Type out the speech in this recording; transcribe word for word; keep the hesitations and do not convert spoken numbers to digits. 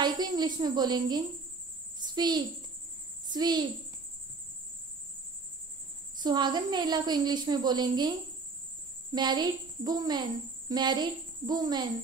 को इंग्लिश में बोलेंगे स्वीट, स्वीट। सुहागन महिला को इंग्लिश में बोलेंगे married women, married women.